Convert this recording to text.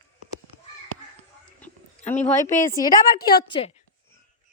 আমি ভয় পেয়েছি। এটা আবার কি হচ্ছে?